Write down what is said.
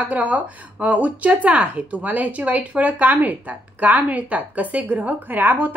ग्रह उच्चचा आहे, तुम्हाला ह्याची वाईट फळं का मिळतात, कसे ग्रह खराब होतात?